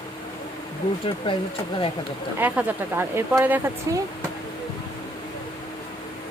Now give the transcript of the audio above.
ব্লুটার price হচ্ছে আপনার 1000 টাকা। 1000 টাকা। আর এরপরে দেখাচ্ছি।